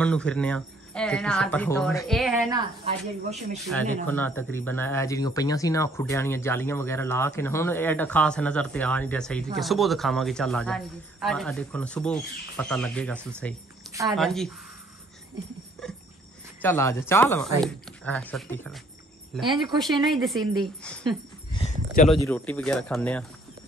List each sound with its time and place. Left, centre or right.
0.0 s speech: centre
2.5 s speech: right
3.3 s speech: centre
16.6 s speech: centre
21.5 s speech: left
22.2 s speech: centre